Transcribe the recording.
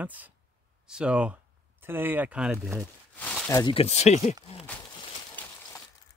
So today I kind of did, as you can see.